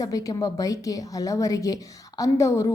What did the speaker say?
ಬೇಕೆಂಬ ಬಯಕೆ ಹಲವರಿಗೆ. ಅಂಧವರು.